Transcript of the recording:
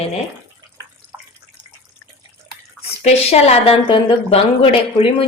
Special ಆದಂತ ಒಂದು ಬಂಗುಡೆ. ಹುಳಿ.